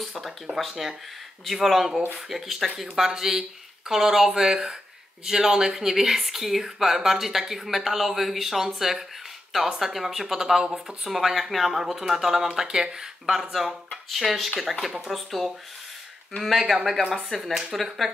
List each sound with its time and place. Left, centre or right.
0.0 s speech: centre
12.6 s speech: right
13.3 s speech: centre
17.7 s speech: centre